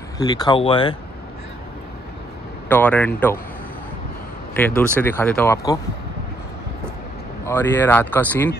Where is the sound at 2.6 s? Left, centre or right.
Centre.